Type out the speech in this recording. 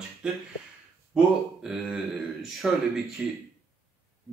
Çıktı. Bu şöyle bir ki.